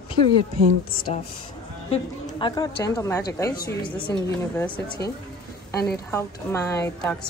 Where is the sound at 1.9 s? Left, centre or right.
Centre.